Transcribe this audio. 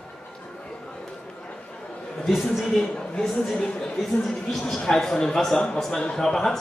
Wissen Sie die Wichtigkeit von dem Wasser, was man im Körper hat?